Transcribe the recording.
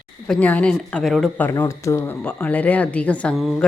അപ്പം ഞാൻ അവരോട് പറഞ്ഞു കൊടുത്തു, വളരെയധികം സങ്കടം.